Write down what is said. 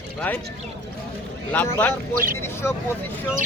ভাই লাভবার্ড? 3500, 2500।